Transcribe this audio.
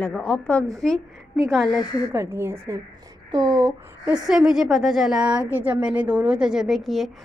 लगा और पप्स भी निकालना शुरू कर दिए इसने। तो इससे मुझे पता चला कि जब मैंने दोनों तजर्बे किए।